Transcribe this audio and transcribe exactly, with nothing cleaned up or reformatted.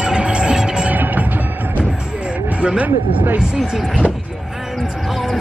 Remember to stay seated and keep your hands, arms.